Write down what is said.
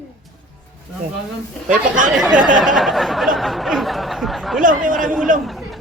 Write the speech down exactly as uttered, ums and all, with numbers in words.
May pagkain. Ulam, ulam, may maraming ulam.